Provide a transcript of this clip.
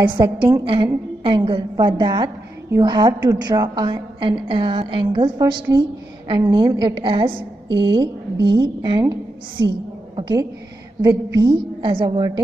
Bisecting an angle. For that, you have to draw an angle firstly and name it as A, B and C. Okay, with B as a vertex.